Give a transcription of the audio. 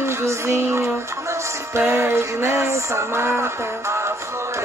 Índiozinho não se perde nessa mata.